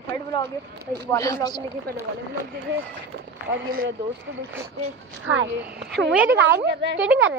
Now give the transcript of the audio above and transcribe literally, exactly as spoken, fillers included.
Third vlog है, वाले vlog देखे, पहले वाले व्लॉग देखे। और ये मेरा दोस्त है, देख सकते हैं। हाँ, मुझे दिखाया नहीं, चीटिंग कर रहे।